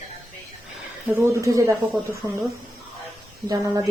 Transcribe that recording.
রোদ উঠেছে দেখো কত সুন্দর জানালা।